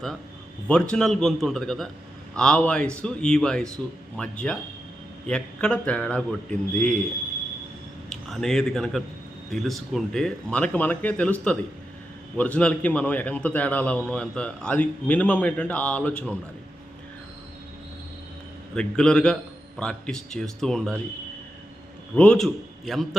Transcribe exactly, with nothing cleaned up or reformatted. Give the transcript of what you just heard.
Original గొంతు ఉంటుంది కదా, ఆ వాయిస్ ఈ వాయిస్ మధ్య ఎక్కడ తేడా కొట్టింది అనేది కనుక తెలుసుకుంటే మనకు మనకే తెలుస్తుంది. ఒరిజినల్కి మనం ఎంత తేడాలో ఉన్నాం, ఎంత అది మినిమం ఏంటంటే ఆ ఆలోచన ఉండాలి. రెగ్యులర్గా ప్రాక్టీస్ చేస్తూ ఉండాలి. రోజు ఎంత.